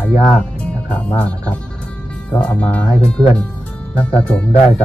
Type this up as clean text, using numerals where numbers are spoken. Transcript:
ายากราคามากนะครับ ก็เอามาให้เพื่อนๆ นักสะสมได้